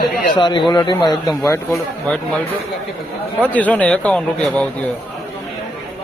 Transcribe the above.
સારી ક્વોલિટીમાં એકદમ વ્હાઇટ વ્હાઇટ માલ છે. 2551 રૂપિયા ભાવ થયો.